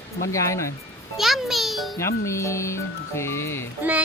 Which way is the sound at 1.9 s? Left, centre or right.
Left.